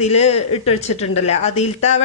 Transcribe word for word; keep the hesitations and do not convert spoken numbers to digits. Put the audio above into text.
ഇട്ട് വെച്ചിട്ടുണ്ടല്ലോ, അതിലത്തെ.